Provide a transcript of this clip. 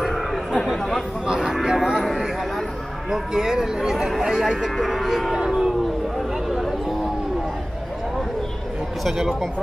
Aquí abajo, le dije, no quiere, le dije, ahí se quiere ir. Quizás ya lo compró.